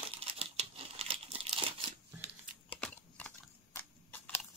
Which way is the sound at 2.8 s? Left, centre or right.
Centre.